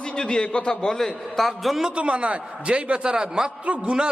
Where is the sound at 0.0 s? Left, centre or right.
Centre.